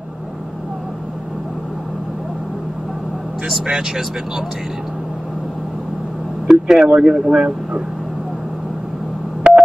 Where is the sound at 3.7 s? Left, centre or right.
Centre.